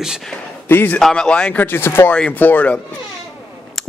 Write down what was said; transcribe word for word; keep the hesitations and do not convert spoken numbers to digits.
These, I'm at Lion Country Safari in Florida.